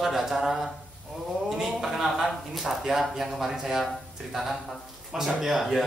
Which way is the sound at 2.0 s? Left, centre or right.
Centre.